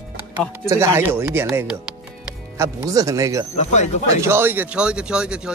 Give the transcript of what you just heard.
好，这个还有一点那个，还不是很那个。来换一个，换一个，挑一个，挑一个，挑一个，挑。